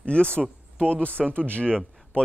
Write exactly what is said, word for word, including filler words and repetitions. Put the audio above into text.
Isso todo santo dia.